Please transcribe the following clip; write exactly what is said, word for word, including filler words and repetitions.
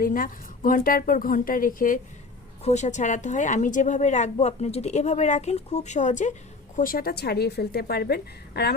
না, ঘন্টার পর ঘন্টা রেখে খোসা ছাড়াতে হয়। আমি যেভাবে রাখবো, আপনি যদি এভাবে রাখেন খুব সহজে খোসাটা ছাড়িয়ে ফেলতে পারবেন। আর আমার।